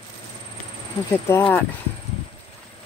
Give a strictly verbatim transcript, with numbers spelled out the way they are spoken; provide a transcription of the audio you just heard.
Look at that.